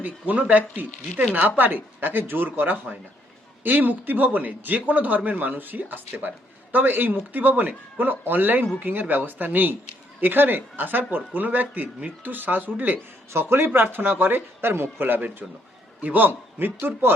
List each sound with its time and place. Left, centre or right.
0.0 s a man's voice: right
13.3 s a man's voice: right